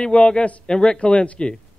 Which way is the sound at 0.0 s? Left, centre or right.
Left.